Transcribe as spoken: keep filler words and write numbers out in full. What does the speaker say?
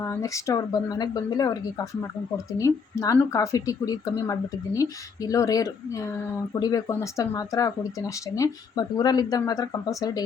Next ಅವ್ರು ಬಂದು ಮನೆಗೆ ಬಂದಮೇಲೆ ಅವರಿಗೆ ಕಾಫಿ ಮಾಡ್ಕೊಂಡು ಕೊಡ್ತೀನಿ. ನಾನು ಕಾಫಿ ಟೀ ಕುಡಿಯೋದು ಕಮ್ಮಿ ಮಾಡಿಬಿಟ್ಟಿದ್ದೀನಿ. ಎಲ್ಲೋ ರೇರ್ ಕುಡಿಬೇಕು ಅನ್ನಿಸ್ದಾಗ ಮಾತ್ರ ಕುಡಿತೀನಿ ಅಷ್ಟೇ. ಬಟ್ ಊರಲ್ಲಿದ್ದಾಗ ಮಾತ್ರ ಕಂಪಲ್ಸರಿ.